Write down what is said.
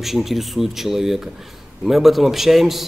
Вообще интересуют человека. Мы об этом общаемся.